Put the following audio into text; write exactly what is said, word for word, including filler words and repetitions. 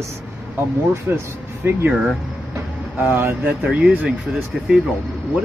Amorphous figure uh, that they're using for this cathedral. What